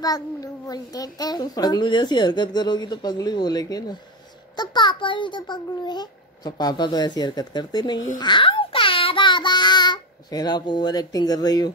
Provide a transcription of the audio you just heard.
पगलू बोलते थे। तो पगलू जैसी हरकत करोगी तो पगलू ही बोलेंगे ना। तो पापा भी तो पगलू है। तो पापा तो ऐसी हरकत करते नहीं है। हाँ बाबा। फिर आप ओवर एक्टिंग कर रही हो।